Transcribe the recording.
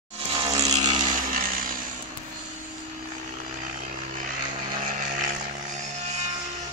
(no speech)